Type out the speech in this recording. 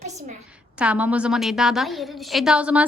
Başıma. Tamam o zaman Eda da. Ay, yere düştü. Eda o zaman.